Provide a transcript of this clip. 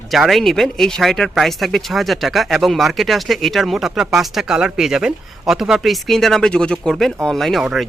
যারাই নেবেন এই শাড়িটার প্রাইস থাকবে 6000 টাকা এবং মার্কেটে আসলে এটার মোট আপনারা 5টা কালার পেয়ে যাবেন, অথবা আপনি স্ক্রিন দেওয়া নাম্বারে যোগাযোগ করবেন অনলাইনে অর্ডারের।